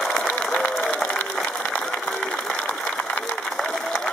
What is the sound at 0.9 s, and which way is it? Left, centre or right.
Applause, left.